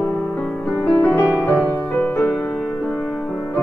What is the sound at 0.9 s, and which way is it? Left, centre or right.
Music, left.